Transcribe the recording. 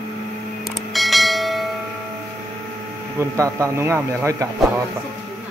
Gun tah tah nungah mel hoi tah tah ho ta.